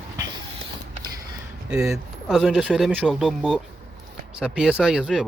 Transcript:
Az önce söylemiş olduğum bu mesela PSI yazıyor.